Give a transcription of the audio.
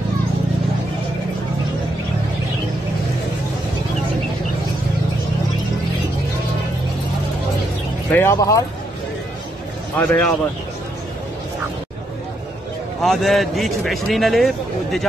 بياضه هاي؟ هاي بياضه. هذا الديك ب 20,000 والدجاج.